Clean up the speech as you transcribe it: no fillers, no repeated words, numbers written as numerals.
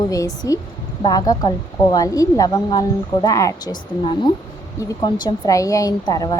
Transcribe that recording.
వేసి బాగా కలుపుకోవాలి. లవంగాలను కూడా యాడ్ చేస్తున్నాను. ఇవి కొంచెం ఫ్రై అయిన తర్వాత.